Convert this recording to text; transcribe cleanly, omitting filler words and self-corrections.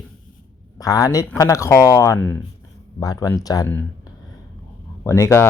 พาณิชย์พระนคร บาทวันจันทร์ วันนี้ก็